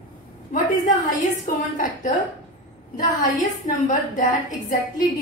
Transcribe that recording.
What is the highest common factor? The highest number that exactly